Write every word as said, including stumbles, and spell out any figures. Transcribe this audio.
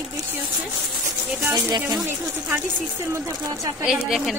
বেশি আছে। এটা আছে যেমন এটা হচ্ছে থার্টি সিক্স এর মধ্যে আপনারা চারটা এই যে দেখেন।